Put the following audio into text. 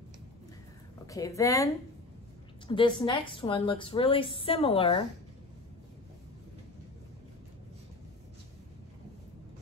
Okay, then this next one looks really similar.